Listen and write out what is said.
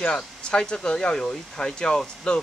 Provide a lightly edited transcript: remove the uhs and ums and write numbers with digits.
拆这个要有一台叫热。